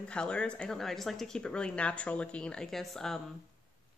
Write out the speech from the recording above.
Colors. I don't know. I just like to keep it really natural looking. I guess.